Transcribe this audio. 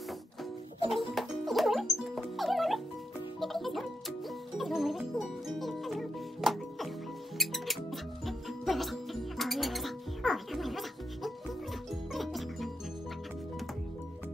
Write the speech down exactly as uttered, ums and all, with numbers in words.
Hey, buddy. Hey, Mortimer. Hey, Mortimer. Hey, buddy, how's it going? How's it going, Mortimer? How's it going? How's it going? Mortimer? Oh, Mortimer. Oh, my God, Mortimer.